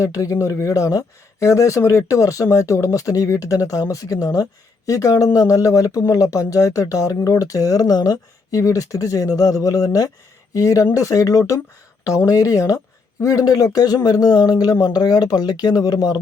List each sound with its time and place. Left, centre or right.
0.0 s speech: left